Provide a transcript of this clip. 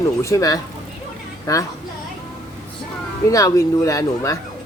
หนูใช่ไหม ฮะ พี่นาวินดูแลหนูไหม?